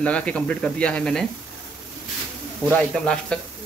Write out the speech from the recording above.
लगा के कंप्लीट कर दिया है मैंने पूरा एकदम लास्ट तक।